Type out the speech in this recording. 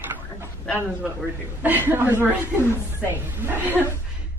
That is what we're doing. Because we're insane.